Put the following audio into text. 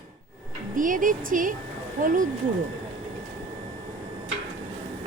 দিয়ে দিচ্ছি হলুদ গুঁড়ো।